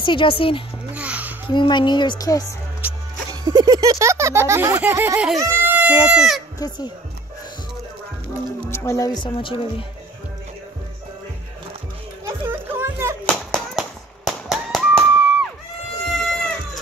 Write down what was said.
See, Justine, give me my New Year's kiss. Love you. Kissy, kissy. I love you so much, baby. Jesse, let's go on the.